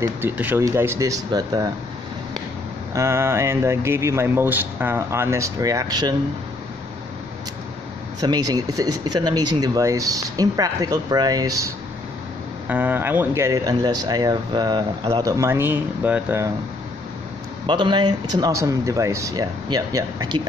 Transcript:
To show you guys this, but and gave you my most honest reaction. It's amazing. It's an amazing device. Impractical price. I won't get it unless I have a lot of money. But bottom line, it's an awesome device. Yeah.